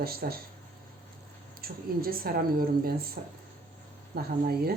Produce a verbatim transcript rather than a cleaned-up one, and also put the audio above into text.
Arkadaşlar, çok ince saramıyorum ben lahanayı.